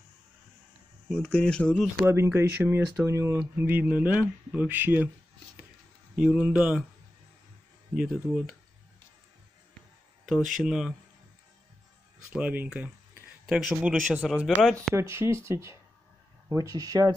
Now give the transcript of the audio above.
Вот, конечно, вот тут слабенькое еще место у него видно, да? Вообще ерунда. Где тут вот толщина слабенькая. Также буду сейчас разбирать все, чистить, вычищать.